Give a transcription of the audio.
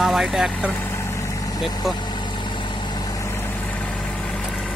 भाई ट्रैक्टर देखो।